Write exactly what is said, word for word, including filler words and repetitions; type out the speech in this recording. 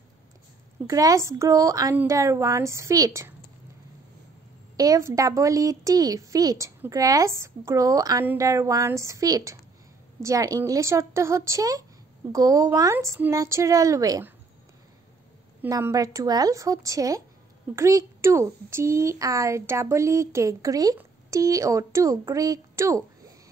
Grass grow under one's feet. F double E T feet, grass grow under one's feet, যার English অর্থ হচ্ছে go one's natural way. Number twelve হচ্ছে Greek to, G R double E K Greek, T O to, Greek to.